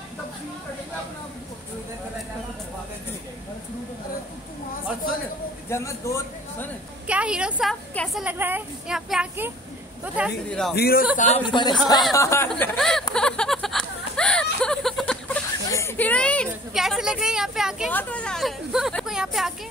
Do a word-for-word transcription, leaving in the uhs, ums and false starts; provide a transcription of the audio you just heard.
और सुन, जब मैं दो सुन, क्या हीरो साहब कैसा लग रहा है यहाँ पे आके? बता। हीरो साहब परेशान। हीरोइन कैसे लग रही है यहाँ पे आके? बहुत मजा आ रहा है। आपको यहाँ पे आके?